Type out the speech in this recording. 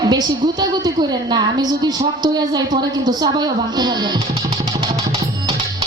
বেশি গুতাগুতি করেন না, আমি যদি শক্ত হয়ে যাই পরে কিন্তু চাবাইও ভাঙতে পারবেন।